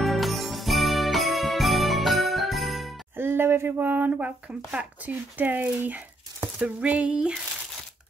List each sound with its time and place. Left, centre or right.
0.0 s jingle bell: centre
3.2 s a sound: right
4.6 s speech: right